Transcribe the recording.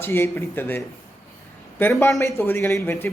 ஆட்சியை பிடித்தது. பெரும்பான்மை தொகுதிகளில் வெற்றி.